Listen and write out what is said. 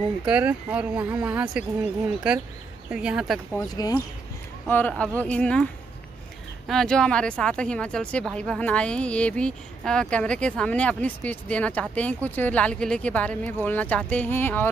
घूमकर और वहाँ वहाँ से घूम घूम कर यहाँ तक पहुँच गए हैं। और अब इन जो हमारे साथ हिमाचल से भाई बहन आए हैं, ये भी कैमरे के सामने अपनी स्पीच देना चाहते हैं, कुछ लाल किले के बारे में बोलना चाहते हैं। और।